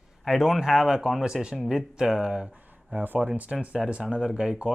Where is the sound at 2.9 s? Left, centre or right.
Right; by 4.7 s centre.